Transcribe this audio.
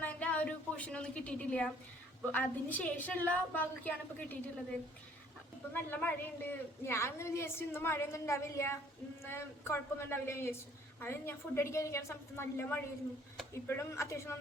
അതിന്റെ ആ ഒരു പോർഷനൊന്നും കിട്ടിയിട്ടില്ല. അപ്പോൾ അതിന് ശേഷമുള്ള ഭാഗമൊക്കെയാണ് ഇപ്പോൾ കിട്ടിയിട്ടുള്ളത്. ഇപ്പം നല്ല മഴയുണ്ട്. ഞാൻ വിചാരിച്ചു ഇന്ന് മഴയൊന്നും ഉണ്ടാവില്ല, ഇന്ന് കുഴപ്പമൊന്നും ഉണ്ടാവില്ല എന്ന് വിചാരിച്ചു. അത് ഞാൻ ഫുഡ് അടിക്കാതിരിക്കുന്ന സമയത്ത് നല്ല മഴയായിരുന്നു. ഇപ്പോഴും അത്യാവശ്യം.